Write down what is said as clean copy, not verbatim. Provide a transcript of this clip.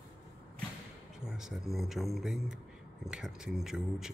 Vice Admiral John Byng and Captain George